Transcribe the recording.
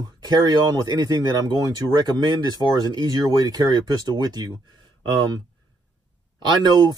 Carry on with anything that I'm going to recommend as far as an easier way to carry a pistol with you. I know